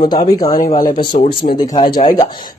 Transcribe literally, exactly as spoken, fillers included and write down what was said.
मुताबिक आने वाले एपिसोड्स में दिखाया जाएगा।